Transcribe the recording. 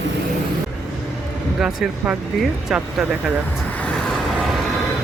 গাছের ফাঁক দিয়ে চাঁদটা দেখা যাচ্ছে।